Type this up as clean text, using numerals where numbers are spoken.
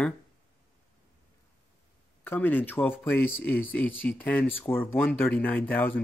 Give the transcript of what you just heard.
Coming in 12th place is HC10, a score of 139,000.